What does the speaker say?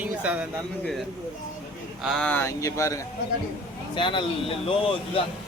Sir அந்த அண்ணனுக்கு. இங்கே பாருங்க, சேனல் லோ இதுதான்.